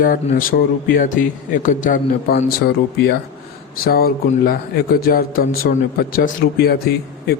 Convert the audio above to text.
1100 રૂપિયાથી 1500 રૂપિયા. સાવરકુંડલા 1350 રૂપિયાથી.